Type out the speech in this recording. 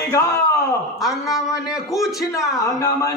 अंगा माने कुछ ना। अंगा।